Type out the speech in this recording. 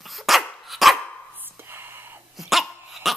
Stanley.